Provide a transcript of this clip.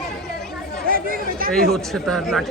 এই হচ্ছে তার লাঠি।